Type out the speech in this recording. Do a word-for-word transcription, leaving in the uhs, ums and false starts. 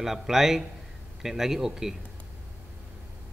Apply, klik lagi oke.